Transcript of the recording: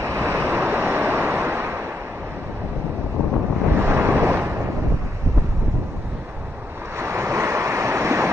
(no speech)